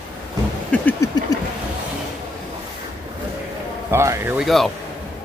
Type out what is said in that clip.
All right, here we go.